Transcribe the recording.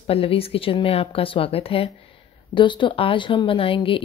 पल्लवीज़ kitchen में आपका स्वागत है। दोस्तों, आज हम बनाएंगे।